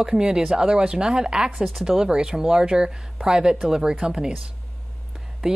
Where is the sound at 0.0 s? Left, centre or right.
Centre.